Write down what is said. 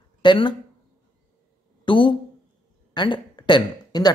10, 2 and 10 in that.